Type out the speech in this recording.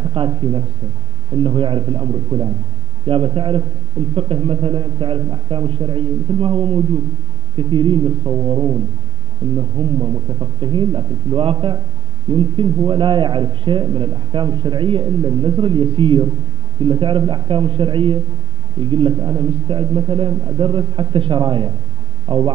اعتقاد في نفسه أنه يعرف الأمر الفلاني. يابا تعرف الفقه مثلا، تعرف الأحكام الشرعية، مثل ما هو موجود كثيرين يتصورون أنهم هم متفقهين، لكن في الواقع يمكن هو لا يعرف شيء من الأحكام الشرعية إلا النزر اليسير. يقول له تعرف الأحكام الشرعية؟ يقول لك أنا مستعد مثلا أدرس حتى شرايع أو.